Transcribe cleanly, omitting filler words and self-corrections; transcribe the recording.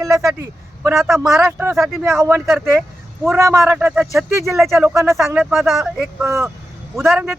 जिल्ह्यासाठी, पण आता महाराष्ट्रासाठी मी आव्हान करते. पूर्ण महाराष्ट्राच्या 36 जिल्ह्याच्या लोकांना सांगण्यात माझा एक उदाहरण देते.